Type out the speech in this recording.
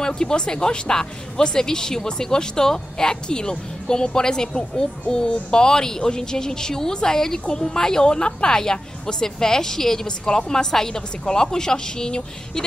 É o que você gostar. Você vestiu, você gostou, é aquilo. Como, por exemplo, o body, hoje em dia a gente usa ele como maiô na praia. Você veste ele, você coloca uma saída, você coloca um shortinho e